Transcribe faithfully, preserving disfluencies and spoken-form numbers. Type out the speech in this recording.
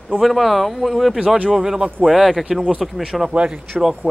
Envolvendo uma, um episódio envolvendo uma cueca, que não gostou que mexeu na cueca, que tirou a cueca.